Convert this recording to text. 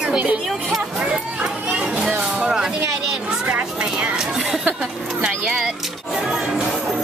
Video capture? No. Hold on. I think I didn't scratch my ass. Not yet.